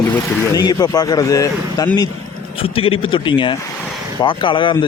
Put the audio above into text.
நீங்கள் இப்போ பார்க்குறது தண்ணி சுத்திகரிப்பு தொட்டிங்க. பார்க்க அழகாக இருந்துச்சு.